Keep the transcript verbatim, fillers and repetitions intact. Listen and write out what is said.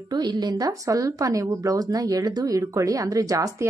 ಇಲ್ಲಿಂದ ಸ್ವಲ್ಪ ನೀವು ಬ್ಲೌಸ್ನ ಎಳೆದು ಹಿಡ್ಕೊಳ್ಳಿ, ಅಂದರೆ ಜಾಸ್ತಿ.